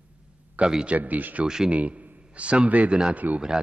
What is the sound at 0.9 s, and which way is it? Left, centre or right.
Speech, right.